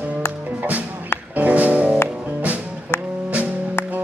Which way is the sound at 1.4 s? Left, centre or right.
Right.